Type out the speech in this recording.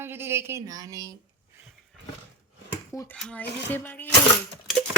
যদি রেখে না নেই, কোথায় যেতে পারে?